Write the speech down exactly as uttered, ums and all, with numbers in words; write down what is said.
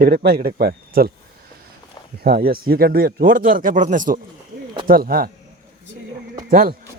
इकडे एक पाय, इकडे एक पाय. चल. हां, yes, you can do it. ओढ जोरात, काय पडत नाहीस तू. चल, हां, चल.